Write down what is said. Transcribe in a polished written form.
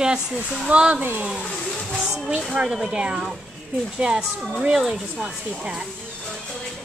Just this loving sweetheart of a gal who just really just wants to be pet.